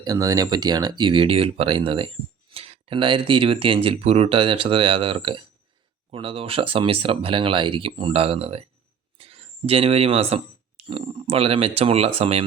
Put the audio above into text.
എന്നതിനെപ്പറ്റിയാണ് ഈ വീഡിയോയിൽ പറയുന്നത്. 2025 പൂരുരുട്ടാതി നക്ഷത്ര ജാതകർക്ക് ഗുണദോഷ സമ്മിശ്ര ഫലങ്ങളായിരിക്കും ഉണ്ടാകുന്നത്. ജനുവരി മാസം വളരെ മെച്ചമുള്ള സമയം.